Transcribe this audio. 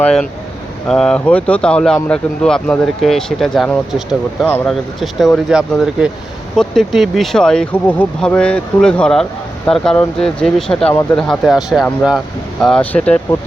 হয়তো তাহলে আমরা কিন্তু আপনাদেরকে সেটা জানানোর চেষ্টা করতাম। আমরা কিন্তু চেষ্টা করি যে আপনাদেরকে প্রত্যেকটি বিষয় হুবহুবভাবে তুলে ধরার। তার কারণ যে বিষয়টা আমাদের হাতে আসে আমরা সেটাই।